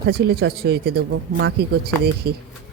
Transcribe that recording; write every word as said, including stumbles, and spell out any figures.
ছিল চচ্চড়িতে দেবো, মা কী করছে দেখি।